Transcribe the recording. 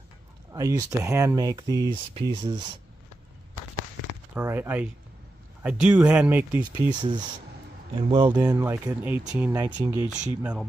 I used to hand make these pieces, or I do hand make these pieces and weld in like an 18, 19 gauge sheet metal.